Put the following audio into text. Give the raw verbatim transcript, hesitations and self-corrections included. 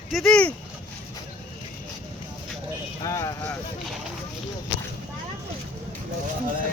দিদি। হ্যাঁ হ্যাঁ।